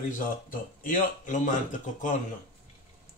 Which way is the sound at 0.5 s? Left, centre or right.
Left.